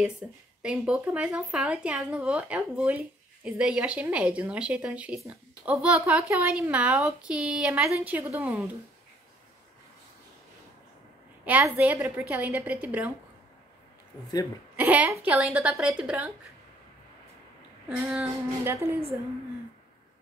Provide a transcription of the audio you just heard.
Tem boca, mas não fala, e tem asa, não voa, é o bule. Isso daí eu achei médio, não achei tão difícil, não. Ô, vô, qual que é o animal que é mais antigo do mundo? É a zebra, porque ela ainda é preto e branco. Zebra? É, porque ela ainda tá preto e branco. Ah, da televisão.